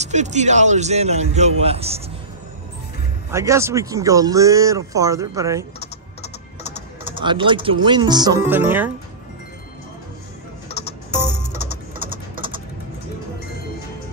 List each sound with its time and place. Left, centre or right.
0.0 s speech: right
3.3 s speech: centre
7.2 s speech: centre
10.7 s music: centre
12.4 s typing: centre